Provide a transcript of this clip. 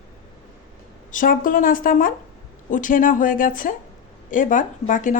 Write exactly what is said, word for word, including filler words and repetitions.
সবগুলো নাস্তা আমার উঠিয়ে নেওয়া হয়ে গেছে। এবার বাকি।